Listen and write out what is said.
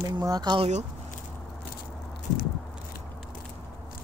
May mga kahoy oh.